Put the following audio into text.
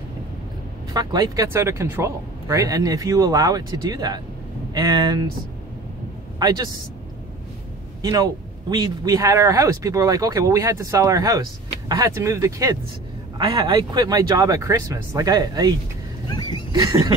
Fuck, life gets out of control, right? Yeah. And if you allow it to do that. And I just, you know, we had our house. People were like, okay, well, we had to sell our house. I had to move the kids. I quit my job at Christmas. Like I.